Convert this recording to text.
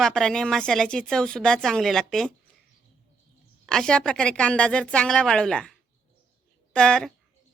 वापराने मसाल्याची चवसुद्धा चांगली लागते. अशा प्रकारे कांदा जर चांगला वाळवला तर.